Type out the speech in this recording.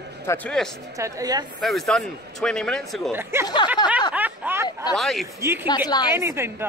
Tattooist. Yes. That was done 20 minutes ago. Live. You can get anything done.